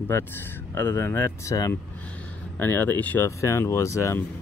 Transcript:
But other than that, only other issue I found was